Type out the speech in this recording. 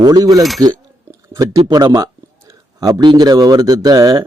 ஒளிவிளக்கு வெற்றி படமா அப்படிங்கிற விவரத்தை.